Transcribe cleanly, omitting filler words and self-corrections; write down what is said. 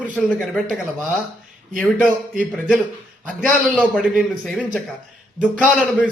పురుషులను కనిపెట్టగలవా? ఏమిటో ఈ ప్రజలు అజ్ఞానంలో పడి నిన్ను సేవించక దుఃఖాలు.